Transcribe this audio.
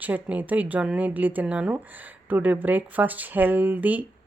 చట్నీతో ఈ జొన్న ఇడ్లీ తిన్నాను. Today breakfast healthy.